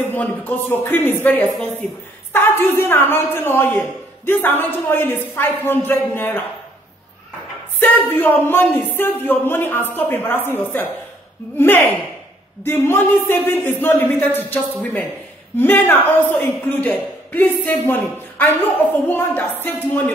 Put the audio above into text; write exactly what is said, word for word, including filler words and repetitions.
Money because your cream is very expensive. Start using anointing oil. This anointing oil is five hundred naira. Save your money, save your money and stop embarrassing yourself. Men, the money saving is not limited to just women. Men are also included. Please save money. I know of a woman that saved money.